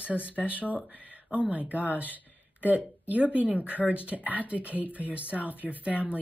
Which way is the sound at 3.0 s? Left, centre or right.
Right.